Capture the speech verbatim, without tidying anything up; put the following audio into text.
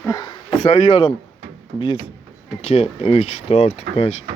Sayıyorum. bir, iki, üç, dört, beş.